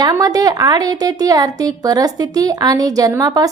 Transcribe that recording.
यामध्ये आड येते ती आर्थिक परिस्थिती आणि जन्मापासून.